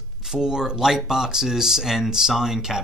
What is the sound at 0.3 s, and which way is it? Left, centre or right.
Speech, right.